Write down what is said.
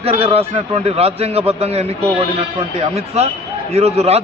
గారు రాసినటువంటి రాజ్యాంగబద్ధంగా ఎన్నుకోబడినటువంటి అమిత్ షా ఈరోజు.